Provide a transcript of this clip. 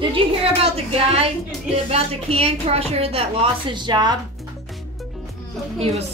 Did you hear about the guy, about the can crusher that lost his job? He was